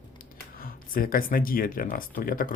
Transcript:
Це якась надія для нас. То я так.